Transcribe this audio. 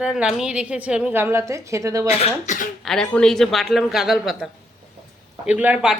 নামিয়ে রেখেছি আমি গামলাতে, খেতে দেবো এখন। আর এখন এই যে বাটলাম গাদাল পাতা, এগুলো আর।